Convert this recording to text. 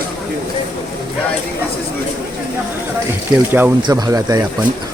केवच्या उंच भागात आहे आपण.